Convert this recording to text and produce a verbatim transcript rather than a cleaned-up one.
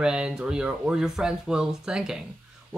Or your or your friends will thinking.